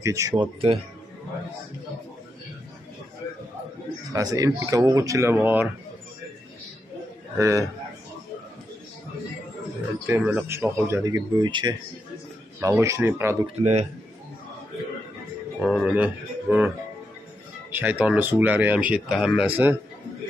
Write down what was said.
Ketishyapti. Qisqasi NPK o'g'itchilar bor. Mana qishloq xo'jaligi bo'yicha молочный produktlar. Mana bu shaytonni suvlari ham shu yerda hammasi.